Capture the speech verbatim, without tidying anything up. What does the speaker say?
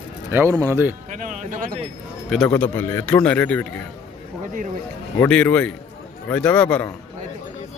ఎవరు మనది? పెద్ద కొత్తపల్లి. ఎట్లున్నాయి రేటు వీటికి? ఒకటి ఇరవై. ఒకటి ఇరవై. రైతా వ్యాపారం?